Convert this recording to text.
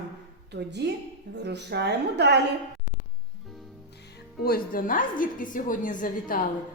Тоді вирушаємо далі. Ось до нас, дітки, сьогодні завітали.